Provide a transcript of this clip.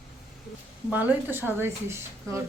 ভালোই তো সাজাইছিস ঘর।